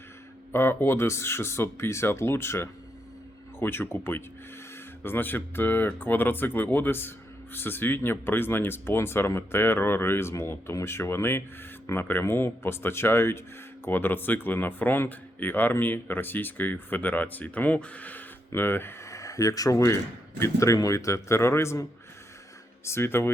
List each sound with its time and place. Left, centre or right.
0.5 s speech: left